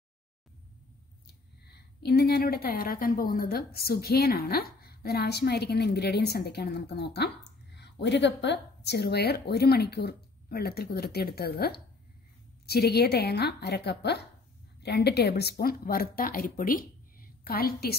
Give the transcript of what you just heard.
ഇന്ന് ഞാനിവിടെ തയ്യാറാക്കാൻ പോകുന്നത് സുഖിയനാണ്. അതിനാവശ്യമായിരിക്കുന്ന ഇൻഗ്രീഡിയൻസ് എന്തൊക്കെയാണെന്ന് നമുക്ക് നോക്കാം. 1 കപ്പ് ചെറുപയർ 1 മണിക്കൂർ വെള്ളത്തിൽ കുതിർത്തിയെടുത്തത്, ചിരകിയ തേങ്ങ 1/2 cup, 2 table spoon വറുത്ത അരിപ്പൊടി, 1/4 ടീസ്പൂൺ.